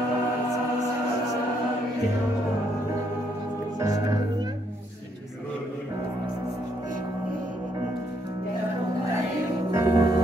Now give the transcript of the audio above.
(no speech)